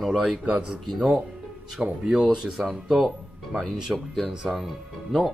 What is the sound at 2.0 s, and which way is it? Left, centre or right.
Speech, centre.